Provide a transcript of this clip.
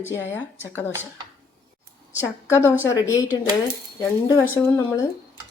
രുചിയായ ചക്കദോശ. ചക്കദോശ ready ആയിട്ടുണ്ട്. രണ്ട് വശവും നമ്മൾ